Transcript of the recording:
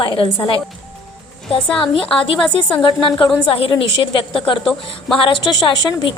Viral झालाय. त्याचा आम्ही आदिवासी संघटनांकडून जाहीर निषेध व्यक्त करतो. महाराष्ट्र शासन.